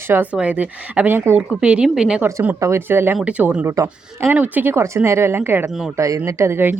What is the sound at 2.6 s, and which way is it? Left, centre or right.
Speech, right.